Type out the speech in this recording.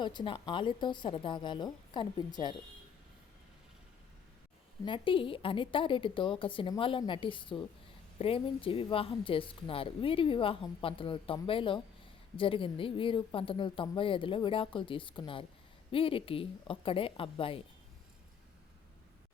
వచ్చిన ఆలీతో సరదాగాలో కనిపించారు. నటి అనితారెడ్డితో ఒక సినిమాలో నటిస్తూ ప్రేమించి వివాహం చేసుకున్నారు. వీరి వివాహం 1990లో జరిగింది. వీరు 1995లో విడాకులు తీసుకున్నారు. వీరికి ఒక్కడే అబ్బాయి.